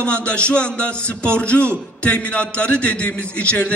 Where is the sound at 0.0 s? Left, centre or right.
Centre.